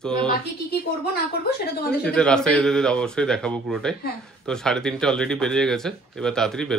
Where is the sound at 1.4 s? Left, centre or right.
Left.